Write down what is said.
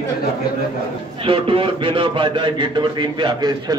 छोटू और बिना Upadhyay gate number 3 पे आके।